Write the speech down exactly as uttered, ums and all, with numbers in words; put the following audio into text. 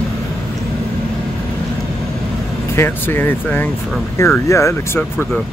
Can't see anything from here yet except for the